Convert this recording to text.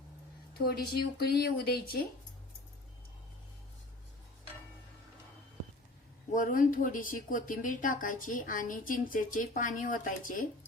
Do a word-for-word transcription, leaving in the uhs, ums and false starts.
थोडीशी उकळी येऊ द्यायची. वरून थोडीशी कोथिंबीर टाकायची आणि चिंचेचे पाणी ओतायचे.